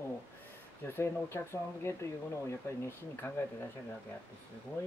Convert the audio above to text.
女性のお客様向けというものをやっぱり熱心に考えていらっしゃるだけあって、すごい。